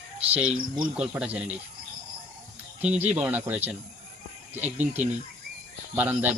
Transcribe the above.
সেই মূল গল্পটা জেনে নেই। তিনি নিজেই বর্ণনা করেছেন যে একদিন তিনি বারান্দায়।